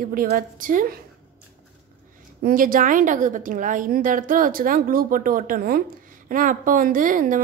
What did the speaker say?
இப்படி வச்சு இங்கே ஜாயிண்ட் ஆகுது பார்த்தீங்களா, இந்த இடத்துல வச்சு தான் க்ளூ போட்டு ஒட்டணும். ஏன்னா அப்போ வந்து இந்த